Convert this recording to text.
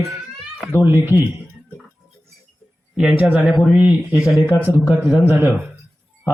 दोन लेकी यांच्या जाण्यापूर्वी एका लेकाचं दुःखात निधन झालं.